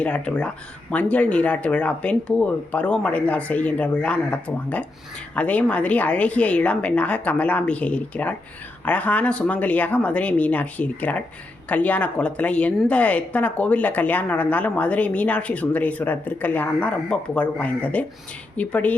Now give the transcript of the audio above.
நீராட்டு விழா, மஞ்சள் நீராட்டு விழா, பெண் பூ பருவமடைந்தால் செய்கின்ற விழா நடத்துவாங்க. அதே மாதிரி அழகிய இளம்பெண்ணாக கமலாம்பிகை இருக்கிறாள். அழகான சுமங்கலியாக மதுரை மீனாட்சி இருக்கிறாள். கல்யாண கோலத்தில் எத்தனை கோவிலில் கல்யாணம் நடந்தாலும் மதுரை மீனாட்சி சுந்தரேஸ்வரர் திருக்கல்யாணம் தான் ரொம்ப புகழ் வாய்ந்தது. இப்படி.